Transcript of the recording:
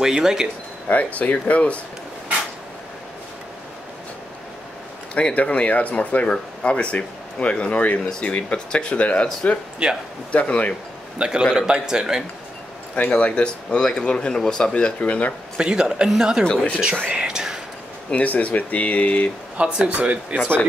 Way you like it. All right, so here goes. I think it definitely adds more flavor, obviously, like the nori and the seaweed, but the texture that it adds to it, definitely like a little bit of bite to it, right? I think I like this. I like a little hint of wasabi that threw in there. But you got another way to try it. And this is with the hot soup, so it's what